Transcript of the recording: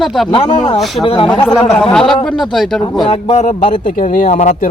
না তো না না না, অসুবিধা না, আমার কাছে খাওয়া লাগবেন না তো এটার উপর। একবার বাড়ি থেকে নিয়ে আমার আত্মীয়।